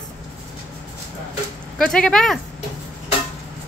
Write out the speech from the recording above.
Go take a bath.